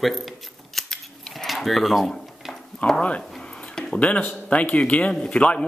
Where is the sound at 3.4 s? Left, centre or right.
Centre.